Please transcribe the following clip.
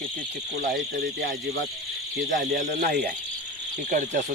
किती चिखल आहे तरी ते अजिबात हे झालेलं नाही आहे इकडच्या.